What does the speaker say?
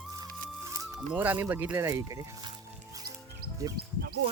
मोर आम्ही बघितलेला आहे इकडे.